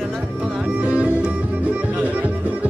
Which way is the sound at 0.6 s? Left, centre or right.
Centre.